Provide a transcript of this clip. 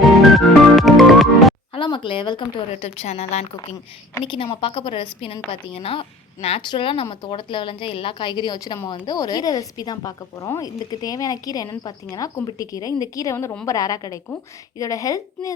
Hello மக்களே, welcome to our YouTube channel and cooking. இன்றைக்கி நம்ம பார்க்க போகிற ரெசிபி என்னென்னு பார்த்தீங்கன்னா, நேச்சுரலாக நம்ம தோட்டத்தில் விளைஞ்ச எல்லா காய்கறியும் வச்சு நம்ம வந்து ஒரு கீரை ரெசிபி தான் பார்க்க போகிறோம். இதுக்கு தேவையான கீரை என்னென்னு பார்த்தீங்கன்னா கும்பிட்டி கீரை. இந்த கீரை வந்து ரொம்ப ரேராக கிடைக்கும். இதோட ஹெல்த்